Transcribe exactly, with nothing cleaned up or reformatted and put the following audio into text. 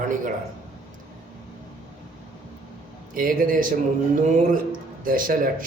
പ്രാണികളാണ്. ഏകദേശം മുന്നൂറ് ദശലക്ഷം.